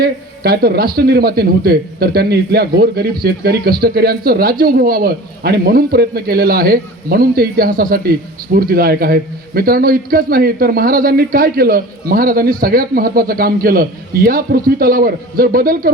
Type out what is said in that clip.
काय तर राष्ट्रनिर्माते नव्हते, तर त्यांनी इथल्या गोरगरीब शेतकरी कष्टकऱ्यांचं राज्य उभं व्हावं आणि म्हणून प्रयत्न केलेला आहे, म्हणून ते इतिहासासाठी स्फूर्तिदायक आहेत. मित्रांनो, इतकंच नाही तर महाराजांनी काय केलं? महाराजांनी सगळ्यात महत्त्वाचं काम केलं. या पृथ्वी तलावर जर बदल करून.